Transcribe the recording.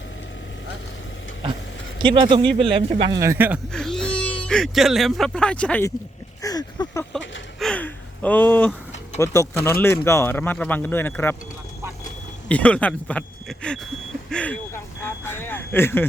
คิดว่าตรงนี้เป็นแหลมฉบังเหรอเนี่ย เจอแหลมพระพลาชัย โอ้ฝนตกถนนลื่นก็ระมัดระวังกันด้วยนะครับ อิวลันปัด เอวกลางคาไปแล้ว